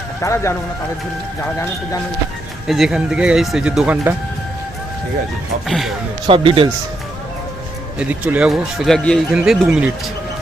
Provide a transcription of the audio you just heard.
যারা জানো না তাদের জন্য, যারা জানো তো জানো। এই যেখান থেকে গাইস, এই যে দোকানটা, ঠিক আছে, সব ডিটেলস। এদিক চলে যাবো সোজা গিয়ে, এইখান থেকে 2 মিনিট।